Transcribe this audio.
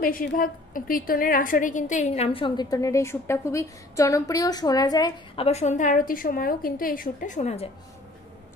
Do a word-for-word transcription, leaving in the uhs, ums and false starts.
বেশিরভাগ কীর্তনের আসরে কিন্তু এই নাম সংকীর্তনের এই সুরটা খুবই জনপ্রিয়, শোনা যায়। আবার সন্ধ্যা আরতির সময়ও কিন্তু এই সুরটা শোনা যায়।